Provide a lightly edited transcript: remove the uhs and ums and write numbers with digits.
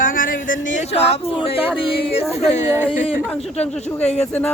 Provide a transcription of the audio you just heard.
বাগানের ভিতর নিয়ে সব দাড়ি মাংস টাংস শুকিয়ে গেছে না।